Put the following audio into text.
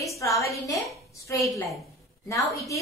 Travel in a straight line. Now it is.